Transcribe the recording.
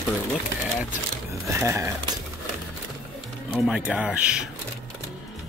Look at that. Oh my gosh.